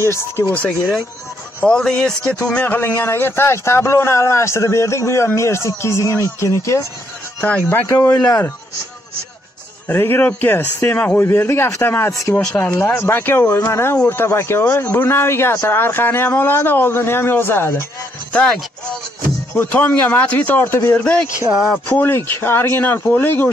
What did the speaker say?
Mersniki bo'lsa kerak. Oldi eski tumen qilingan ekan. Так, tabloni almashtirib berdik. Bu ham Mers 222 niki. Так, боковой lar регулировка sistema qo'yib berdik, avtomatik boshqariladi. Боковой mana o'rta боковой. Bu navigator orqani ham oladi, oldini ham yozadi. Так. Bu tomga матовый tortib berdik. Полик, original полик.